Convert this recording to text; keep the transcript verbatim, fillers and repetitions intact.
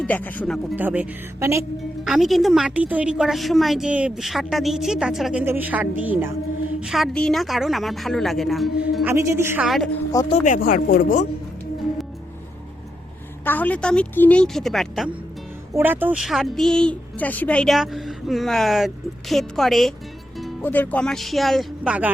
দেখাশোনা করতে হবে। মানে আমি কিন্তু মাটি তৈরি করার সময় যে সারটা দিয়েছি, তাছাড়া কিন্তু আমি সার দিই না। সার দিই না কারণ আমার ভালো লাগে না। আমি যদি সার অত ব্যবহার করব তাহলে তো আমি কিনেই খেতে পারতাম। ওরা তো সার দিয়েই চাষি ভাইরা ক্ষেত করে, ওদের কমার্শিয়াল বাগান।